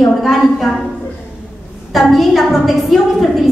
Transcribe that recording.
Orgánica, también la protección y fertilización.